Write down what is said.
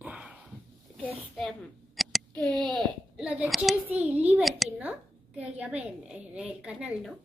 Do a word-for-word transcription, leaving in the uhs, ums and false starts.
Que este... Que lo de Chase y Liberty, ¿no? Que ya ven en el canal, ¿no?